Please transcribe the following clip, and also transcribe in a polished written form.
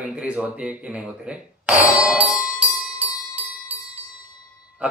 Increase होती है कि नहीं होती, राइट।